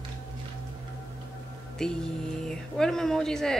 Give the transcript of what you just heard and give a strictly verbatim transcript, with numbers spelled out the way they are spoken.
The, where are the emojis at?